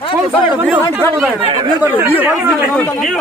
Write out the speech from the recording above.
ನೀವು.